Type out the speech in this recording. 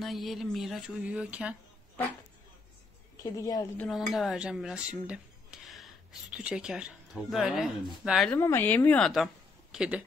Yiyelim Miraç uyuyorken. Bak. Kedi geldi. Dur ona da vereceğim biraz şimdi. Sütü çeker. Böyle. Verdim ama yemiyor adam. Kedi.